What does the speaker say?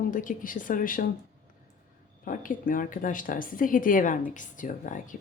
Yanındaki kişi sarışın. Fark etmiyor arkadaşlar. Size hediye vermek istiyor belki.